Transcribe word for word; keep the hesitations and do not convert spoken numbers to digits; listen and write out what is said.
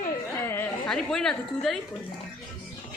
হ্যাঁ, শাড়ি পরি না তো, চুড়িদারই পরি।